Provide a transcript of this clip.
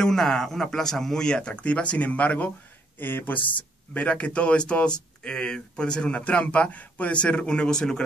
Una plaza muy atractiva, sin embargo, pues verá que todo esto puede ser una trampa, puede ser un negocio lucrativo.